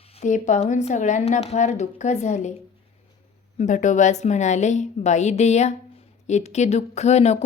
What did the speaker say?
ते पाहून सगळ्यांना फार दुःख झाले. भटोबास म्हणाले, बाई देया, इतके दुःख नको.